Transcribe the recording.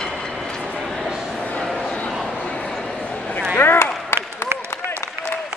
Girl!